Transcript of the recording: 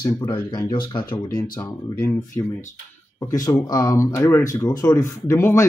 Simple that you can just catch up within time, within a few minutes. Okay, so are you ready to go? So the movement.